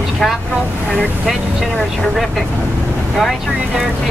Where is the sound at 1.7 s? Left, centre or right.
Centre.